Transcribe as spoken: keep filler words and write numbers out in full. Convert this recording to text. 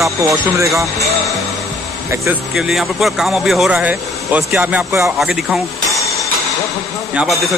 आपको वॉशरूम रहेगा एक्सेस के लिए। यहाँ पर पूरा काम अभी हो रहा है और उसके बाद मैं आपको आगे दिखाऊं, यहाँ पर आप देख सकते।